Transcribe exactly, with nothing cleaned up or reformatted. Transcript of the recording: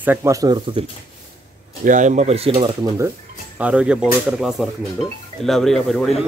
സാക് മാഷിന്റെ നേതൃത്വത്തിൽ വ്യായാമ പരിശീലനം നടക്കുന്നുണ്ട്. ആരോഗ്യ ബോധവൽക്കരണ ക്ലാസ് നടക്കുന്നുണ്ട്. എല്ലാവരെയും ആ പരിപാടിയിലേക്ക്.